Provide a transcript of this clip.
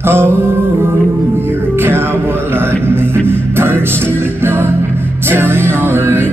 Oh, you're a cowboy like me, perched in the dark, telling all the.